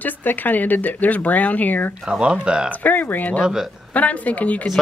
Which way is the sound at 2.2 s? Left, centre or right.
Centre.